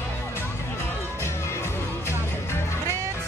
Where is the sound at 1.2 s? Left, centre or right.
Left.